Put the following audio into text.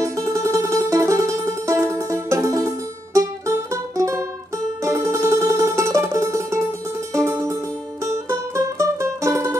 (no speech)